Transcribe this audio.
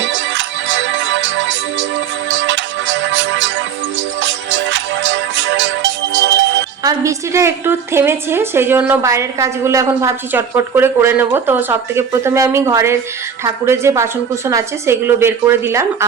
আর বৃষ্টিটা একটু থেমেছে, সেই জন্য বাইরের কাজগুলো এখন ভাবছি চটপট করে করে নেব। তো সব থেকে প্রথমে আমি ঘরের ঠাকুরের যে বাসন কুসন আছে সেগুলো বের করে দিলাম।